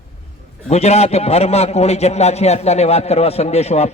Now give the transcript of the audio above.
ગુજરાતભરમાં કોળી જેટલા છે એટલાને વાત કરવા સંદેશો.